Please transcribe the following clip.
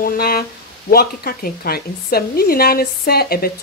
Na wɔkeka kenkan nsɛm ne nyinaa ne sɛ ɛbɛtɔ.